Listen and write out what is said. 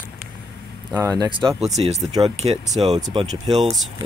Next up, let's see, is the drug kit. So it's a bunch of pills.